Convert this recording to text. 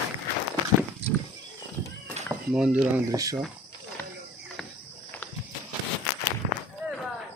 মন জুড়ানো দৃশ্য।